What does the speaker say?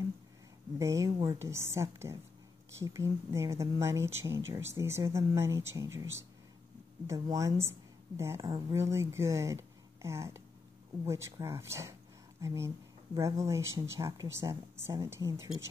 They were deceptive, they were the money changers. These are the money changers, the ones that are really good at witchcraft. I mean, Revelation chapter 17 through